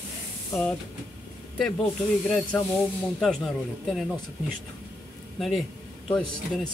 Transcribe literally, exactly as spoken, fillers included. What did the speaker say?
А, те болтове играят само монтажна роля, те не носят нищо. Нали? Тоест да не